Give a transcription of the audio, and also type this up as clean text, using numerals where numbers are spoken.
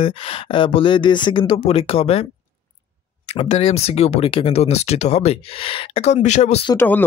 বলে দিয়েছে কিন্তু পরীক্ষা হবে আপনার এমসিকিউ পরীক্ষা কিন্তু অনুষ্ঠিত হবে। এখন বিষয়বস্তুটা হলো।